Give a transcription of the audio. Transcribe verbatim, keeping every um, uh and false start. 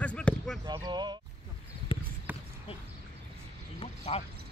اثبت. برافو. أيوه تعال.